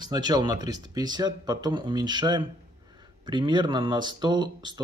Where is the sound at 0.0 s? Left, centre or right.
Centre.